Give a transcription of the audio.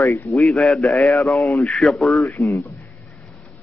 We've had to add on shippers and